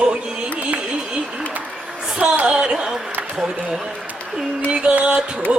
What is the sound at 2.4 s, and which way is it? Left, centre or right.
Speech, right.